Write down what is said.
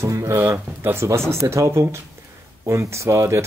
Dazu, was ist der Taupunkt? Und zwar der